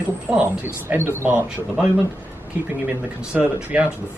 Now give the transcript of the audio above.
Little plant. It's end of March at the moment, keeping him in the conservatory out of the